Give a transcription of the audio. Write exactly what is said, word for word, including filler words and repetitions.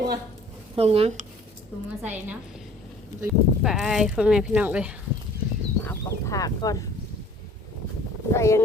ลงยัง ถุงมาใส่เนาะ ไปพ่อแม่พี่น้องเลย มาเอาของผักก่อน ได้ยัง